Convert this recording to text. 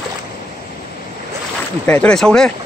Mẹ chỗ này sâu thế.